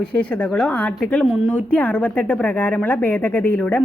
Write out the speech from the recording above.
സവിശേഷതകളോ article 368 പ്രകാരമുള്ള ഭേദഗതിയിലൂടെ.